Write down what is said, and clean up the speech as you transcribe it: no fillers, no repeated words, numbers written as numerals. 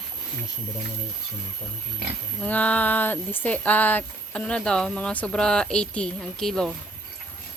Mga sobra na na 80 kilo. Mga ano na daw, mga sobra 80 ang kilo.